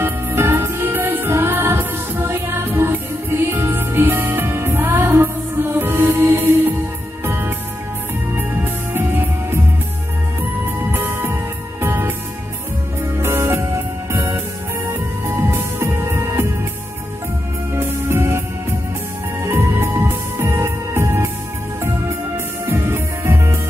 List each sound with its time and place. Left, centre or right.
0.0 s music: right
8.9 s music: right
10.8 s music: right
13.2 s music: right
17.7 s music: right
19.4 s music: right
22.7 s music: right